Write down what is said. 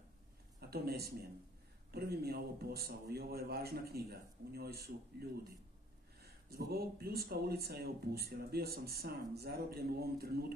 A to ne smijem. Prvi mi je ovo posao i ovo je važna knjiga, u njoj su ljudi. Zbog ovog pljuska ulica je opustjela. Bio sam sam, zarobljen u ovom trenutku.